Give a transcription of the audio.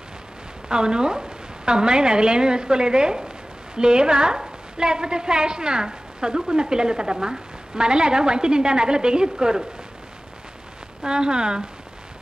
అవును, అమ్మాయి నగలేమీ వేసుకోలేదే, లేవా లేకపోతే ఫ్యాషనా? చదువుకున్న పిల్లలు కదమ్మా, మనలాగా వంటి నిండా నగలు దిగేసుకోరు. ఆహా.